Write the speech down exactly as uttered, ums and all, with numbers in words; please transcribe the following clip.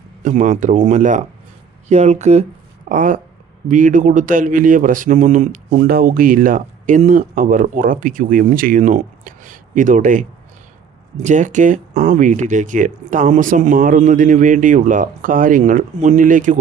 മാത്രവുമല്ല, ഇയാൾക്ക് ആ വീട് കൊടുത്താൽ വലിയ പ്രശ്നമൊന്നും ഉണ്ടാവുകയില്ല എന്ന് അവർ ഉറപ്പിക്കുകയും ചെയ്യുന്നു. ഇതോടെ ജെ കെ ആ വീട്ടിലേക്ക് താമസം മാറുന്നതിന് വേണ്ടിയുള്ള കാര്യങ്ങൾ മുന്നിലേക്ക്.